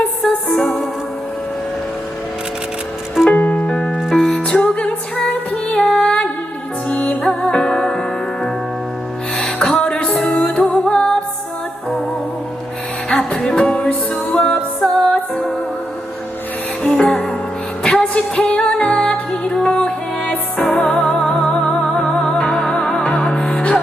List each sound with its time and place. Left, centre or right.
0.2 s music: centre
3.3 s music: left
3.7 s music: left
4.1 s music: centre
4.4 s music: left
5.8 s music: centre
9.6 s music: centre
13.3 s music: centre
16.8 s music: centre